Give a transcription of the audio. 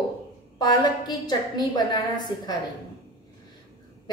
पालक की चटनी बनाना सिखा रही हूँ।